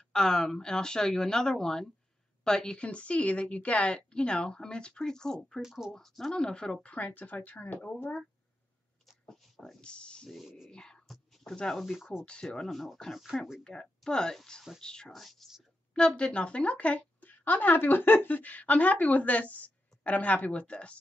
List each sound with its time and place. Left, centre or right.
0.1 s a woman's voice: centre
5.6 s speech: centre
5.9 s speech: centre; by 7.9 s left
9.3 s speech: centre
10.3 s speech: centre
10.7 s speech: centre
11.7 s speech: centre
12.4 s a woman's voice: centre
15.1 s speech: centre
15.9 s speech: centre